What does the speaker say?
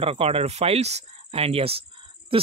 Recorded files. And yes, this